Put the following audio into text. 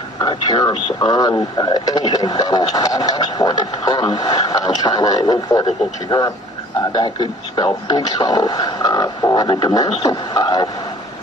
Tariffs on anything that is exported from China and imported into Europe, that could spell big trouble for the domestic.